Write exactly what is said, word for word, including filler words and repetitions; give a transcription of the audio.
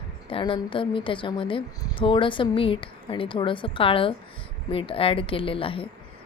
त्यानंतर मी त्याच्यामध्ये थोडंसं मीठ आणि थोडंसं काळं मीठ ॲड केलेलं आहे.